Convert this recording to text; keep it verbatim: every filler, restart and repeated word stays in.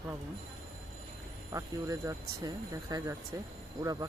ভবন। পাখি উড়ে যাচ্ছে, দেখা যাচ্ছে উড়া পাখি।